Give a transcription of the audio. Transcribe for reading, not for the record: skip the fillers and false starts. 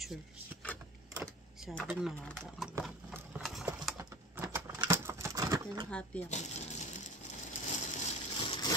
Sure. Sabi mahaba. Pero happy ako sa